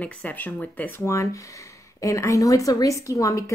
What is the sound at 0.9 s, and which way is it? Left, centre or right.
Speech, left.